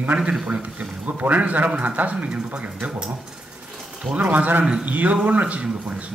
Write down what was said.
민간인들이 보냈기 때문에 그 보내는 사람은 한 5명 정도밖에 안 되고 돈으로 환산하면 2억 원어치 정도 보냈습니다.